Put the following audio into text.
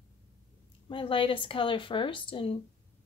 My lightest color first and